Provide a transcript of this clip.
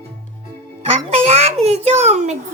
Ama anne olmadı.